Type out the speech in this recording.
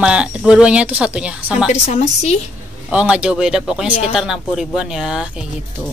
Dua-duanya itu satunya sama. Hampir sama sih. Oh, nggak jauh beda, pokoknya sekitar 60 ribuan ya, kayak gitu.